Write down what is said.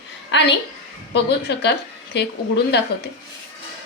आणि बघू शकाल, ते एक उघडून दाखवते.